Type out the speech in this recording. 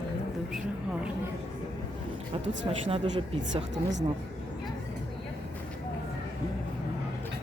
Дуже гарні. А тут смачна дуже піца, хто не знав.